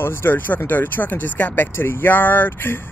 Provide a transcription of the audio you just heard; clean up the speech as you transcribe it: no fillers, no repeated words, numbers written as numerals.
It's Dirty Truckin', Dirty Truckin'. Just got back to the yard.